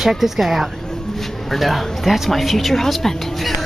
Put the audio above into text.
Check this guy out. Or no. That's my future husband.